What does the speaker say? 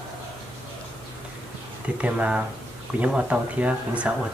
Tiag tiag mas kuv yeej ua tau thiab kuv yeej xav ua.